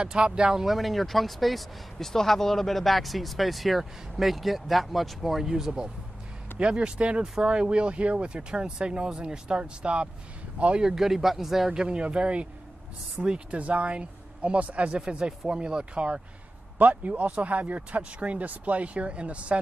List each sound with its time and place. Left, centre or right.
0.0 s speech: right
0.7 s speech: centre
6.6 s speech: right
10.8 s speech: centre
11.7 s speech: right
15.0 s speech: right
16.7 s a man's voice: right